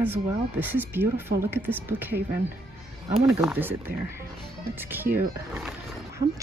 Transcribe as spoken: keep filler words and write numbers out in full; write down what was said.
As well, this is beautiful. Look at this Bookhaven. I want to go visit there. That's cute. How much?